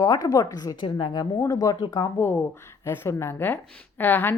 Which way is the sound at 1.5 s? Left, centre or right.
Left.